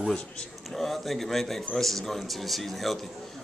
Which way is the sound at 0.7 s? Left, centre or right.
Centre.